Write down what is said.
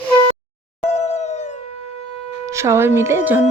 সবাই মিলে।